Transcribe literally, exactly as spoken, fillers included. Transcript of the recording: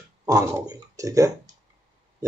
On हो गई, ठीक है।